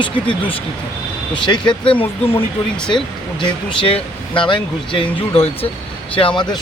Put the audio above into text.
দুষ্কৃতী। তো সেই ক্ষেত্রে মজদুর মনিটরিং সেল, যেহেতু সে নারায়ণ ঘোষ যে ইনজুর্ড হয়েছে, সে আমাদের।